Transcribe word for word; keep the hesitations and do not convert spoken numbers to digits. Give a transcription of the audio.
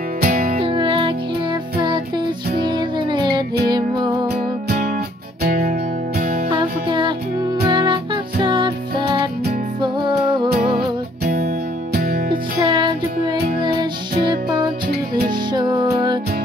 And I can't fight this feeling anymore. I've forgotten what I started fighting for. It's time to bring the ship onto the shore.